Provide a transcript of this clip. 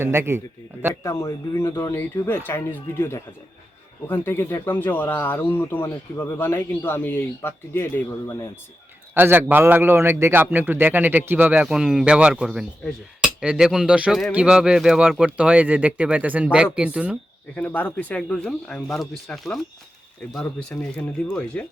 নাকি? দেখতাম ওই বিভিন্ন ধরনের ইউটিউবে চাইনিজ ভিডিও দেখা যায়, ওখান থেকে দেখলাম যে ওরা আরো উন্নত মানের কিভাবে বানায়, কিন্তু আমি এই পাত্তি দিয়ে এটা এইভাবে বানিয়ে আনছি। আচ্ছা যাক, ভালো লাগলো অনেক দেখে। আপনি একটু দেখান এটা কিভাবে এখন ব্যবহার করবেন। এই যে এই দেখুন দর্শক, কিভাবে ব্যবহার করতে হয়, এই যে দেখতে পাইতেছেন ব্যাগ কিন্তু এখানে 12 পিসে এক ডজন, আমি 12 পিস রাখলাম। এই 12 পিস আমি এখানে দিব। এই যে।